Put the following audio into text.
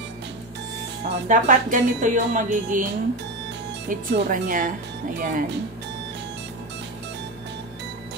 Oh, dapat ganito yung magiging itsura niya. Ayan.